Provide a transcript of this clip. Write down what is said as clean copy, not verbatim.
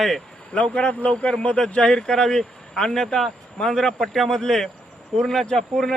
आहे. लवकरात लवकर मदत जाहीर करावी, अन्यथा मांजरा पट्ट्यामधले पूर्णच्या पूर्ण.